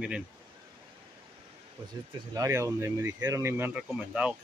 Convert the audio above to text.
Miren, pues este es el área donde me dijeron y me han recomendado que